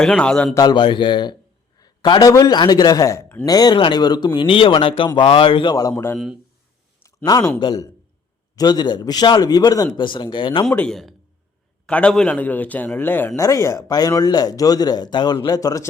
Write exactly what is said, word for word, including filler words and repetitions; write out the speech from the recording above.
நாதன் தாள் வாழ்க. கடவுள் அனுகிரக நேயர்கள் அனைவருக்கும் இனிய வணக்கம். வாழ்க வளமுடன். நான் உங்கள் ஜோதிடர் விஷால் விவர்தன் பேசுகிறேங்க. நம்முடைய கடவுள் அனுகிரக சேனலில் நிறைய பயனுள்ள ஜோதிட தகவல்களை தொடர்ச்சி.